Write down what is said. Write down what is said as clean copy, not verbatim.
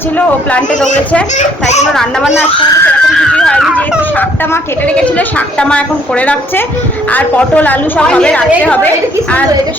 ছিল, ও প্লান্টে দৌড়েছে, তাই জন্য রান্না বান্না আজকে আমাদের সেরকম কিছুই হয়নি। যেহেতু শাকটা মা কেটে রেখেছিল, শাকটা মা এখন করে রাখছে, আর পটল আলু সব হবে রাখতে হবে। আর।